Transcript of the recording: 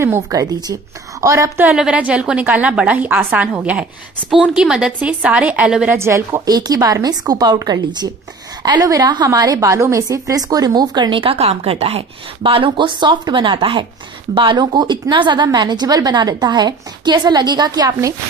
Remove कर दीजिए। और अब तो aloe vera gel को निकालना बड़ा ही आसान हो गया है। स्पून की मदद से सारे aloe vera gel को एक ही बार में स्कूप आउट कर लीजिए। एलोवेरा हमारे बालों में से फ्रिज को रिमूव करने का काम करता है, बालों को सॉफ्ट बनाता है, बालों को इतना ज्यादा मैनेजेबल बना देता है कि ऐसा लगेगा कि आपने